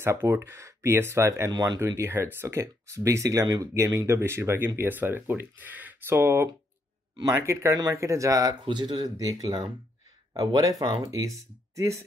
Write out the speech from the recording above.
Support PS5 and 120 hertz, okay? Basically আমি গেমিংটা বেশিরভাগই PS5-এ করি। সো কারেন্ট মার্কেটে যা খুঁজে টুজে দেখলাম, what I found is this.